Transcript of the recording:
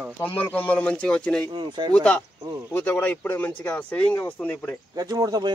కొమ్మలు కొమ్మలు మంచిగా వచ్చినాయి. పూత కూడా ఇప్పుడే మంచిగా సేవింగ్ వస్తుంది. ఇప్పుడే గజ్జి ముడత.